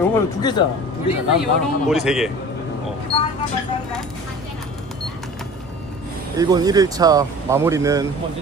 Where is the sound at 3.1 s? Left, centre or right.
Centre.